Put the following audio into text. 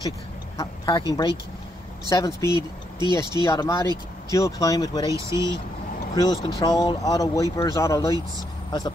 Parking brake, 7-speed DSG automatic, dual climate with AC, cruise control, auto wipers, auto lights, has the